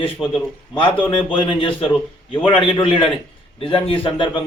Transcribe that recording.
చేసిపోతారు, మాతోనే భోజనం చేస్తారు, ఎవడు అడిగేటోడు లేడని. నిజంగా ఈ సందర్భంగా.